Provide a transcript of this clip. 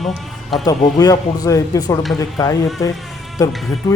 आता बघूया पुढचं एपिसोडमध्ये काय येतंय. तर भेटूया.